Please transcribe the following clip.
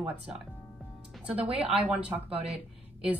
What's not. So the way I want to talk about it is